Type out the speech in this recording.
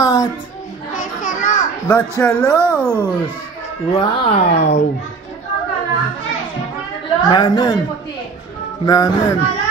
את? בת 3. וואו. מהמם. מהמם.